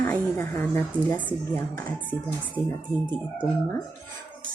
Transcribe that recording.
Ay hinahanap nila si Bianca at si Dustin at hindi ito.